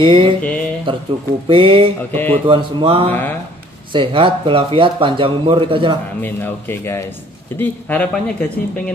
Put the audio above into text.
Tercukupi kebutuhan semua, sehat, walafiat, panjang umur, itu aja lah. Amin. Oke guys. Jadi harapannya gaji pengen.